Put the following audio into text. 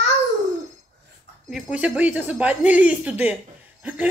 Вікуся боїться собак. Не лізь туди.